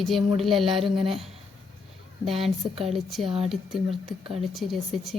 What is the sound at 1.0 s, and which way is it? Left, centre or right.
Speech, centre.